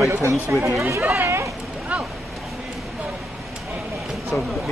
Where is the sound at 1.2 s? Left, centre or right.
Right.